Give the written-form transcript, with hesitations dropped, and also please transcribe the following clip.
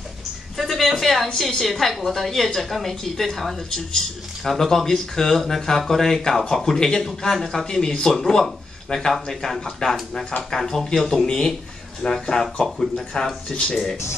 在这边非常谢谢泰国的业者跟媒体对台湾的支持。 ครับแล้วก็มิสเคิร์นะครับก็ได้กล่าวขอบคุณเอเย่นต์ทุกท่านนะครับที่มีส่วนร่วมนะครับในการผลักดันนะครับการท่องเที่ยวตรงนี้นะครับขอบคุณนะครับ谢谢。